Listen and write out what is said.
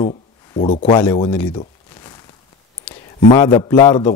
وړوکوالی ونه لیدو. ما د پلار د.